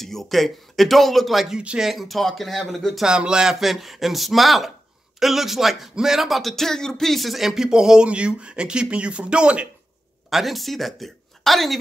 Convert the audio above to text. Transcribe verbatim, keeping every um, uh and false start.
You, okay? It don't look like you chanting, talking, having a good time, laughing, and smiling. It looks like, man, I'm about to tear you to pieces, and people holding you and keeping you from doing it. I didn't see that there. I didn't even